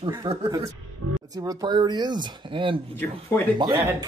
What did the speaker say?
Let's see what the priority is. And your point again.